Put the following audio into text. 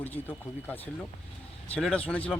পরিচিত, খুবই কাছের লোক। ছেলেটা শুনেছিলাম।